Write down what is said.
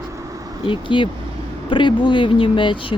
Які прибули в Німеччину.